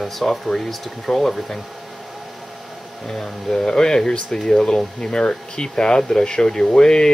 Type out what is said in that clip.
software used to control everything. And oh yeah, here's the little numeric keypad that I showed you way